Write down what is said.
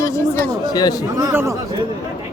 86।